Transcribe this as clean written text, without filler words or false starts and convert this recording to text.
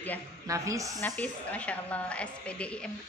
Ya. Nafis. Nafis, Masya Allah, SPDIM.